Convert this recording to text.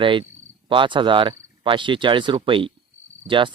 आहेत 5540 रुपये. जास्त.